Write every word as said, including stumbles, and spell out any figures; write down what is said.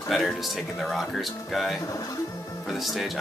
Better just taking the Rockers guy for this stage.